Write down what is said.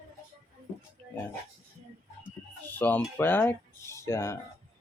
Yan. So, ang price, yan.